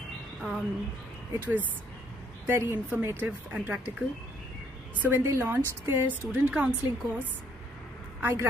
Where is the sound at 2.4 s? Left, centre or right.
Right.